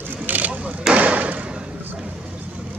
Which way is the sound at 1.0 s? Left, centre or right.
Right.